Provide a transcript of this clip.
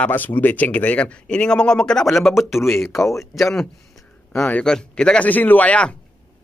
Dapat 10 beceng kita ya kan. Ini ngomong-ngomong kenapa lambat betul weh. Kau jangan. Ah, ya kan. Kita gas di sini dulu ya.